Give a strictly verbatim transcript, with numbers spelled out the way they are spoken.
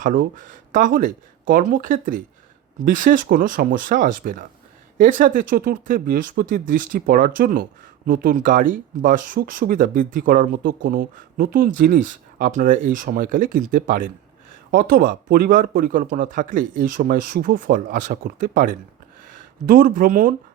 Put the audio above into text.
ভালো, তাহলে কর্মক্ষেত্রে বিশেষ কোনো সমস্যা আসবে না। এর সাথে চতুর্থে বৃহস্পতির দৃষ্টি পড়ার জন্য নতুন গাড়ি বা সুখ সুবিধা বৃদ্ধি করার মতো কোনো নতুন জিনিস আপনারা এই সময়কালে কিনতে পারেন, অথবা পরিবার পরিকল্পনা থাকলে এই সময় শুভ ফল আশা করতে পারেন। দূর ভ্রমণ।